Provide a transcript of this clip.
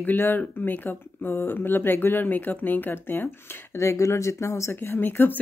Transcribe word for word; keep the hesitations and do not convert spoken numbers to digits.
Regular makeup मतलब regular makeup नहीं करते हैं। रेगुलर जितना हो सके हम मेकअप से।